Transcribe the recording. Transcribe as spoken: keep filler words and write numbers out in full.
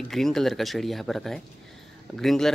Green colour का shade यहाँ पर रखा है। Green colour.